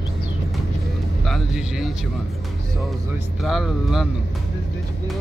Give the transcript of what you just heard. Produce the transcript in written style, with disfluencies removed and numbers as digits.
Lotado de gente, mano. Solzão estralando.